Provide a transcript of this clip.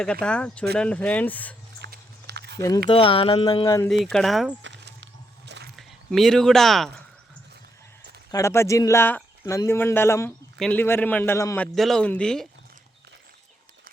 కథ చూడండి ఫ్రెండ్స్, ఎంతో ఆనందంగా ఉంది ఇక్కడ. మీరు కూడా కడప జిల్లా నంది మండలం పెండ్లిమర్రి మండలం మధ్యలో ఉంది.